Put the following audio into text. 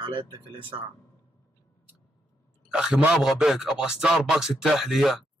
على يدك اليسار. يا أخي ما أبغى بيك، أبغى ستاربكس التحلية.